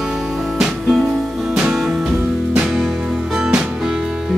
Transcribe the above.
(no speech)